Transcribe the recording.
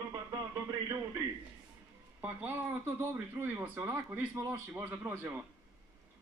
Dobar dan, dobri ljudi. Pa hvala vam to dobri, trudimo se, onako, nismo loši, možda prođemo.